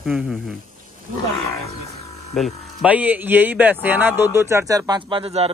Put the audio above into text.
बिल्कुल भाई, यही भैंसे है ना, 2-2, 4-4, 5-5 हजार।